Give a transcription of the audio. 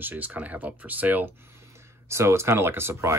They just kind of have up for sale. So it's kind of like a surprise.